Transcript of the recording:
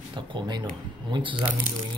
Tá comendo muitos amendoim.